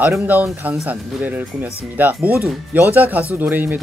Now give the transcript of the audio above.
아름다운 강산 무대를 꾸몄습니다. 모두 여자 가수 노래임에도